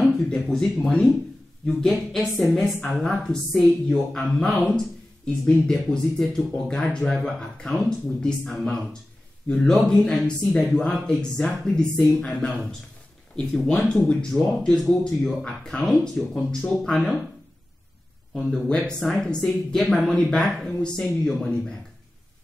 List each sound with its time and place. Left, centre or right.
0.2 s a man's voice: centre
18.5 s a man's voice: centre